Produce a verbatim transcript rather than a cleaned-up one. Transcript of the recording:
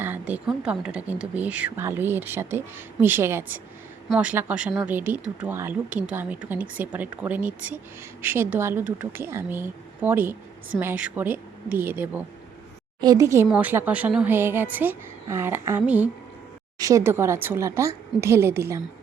আর দেখুন, টমেটোটা কিন্তু বেশ ভালোই এর সাথে মিশে গেছে। মশলা কষানো রেডি। দুটো আলু কিন্তু আমি একটুখানি সেপারেট করে নিচ্ছি। সেদ্ধ আলু দুটোকে আমি পরে স্ম্যাশ করে দিয়ে দেব। এদিকে মশলা কষানো হয়ে গেছে, আর আমি সেদ্ধ করা ছোলাটা ঢেলে দিলাম।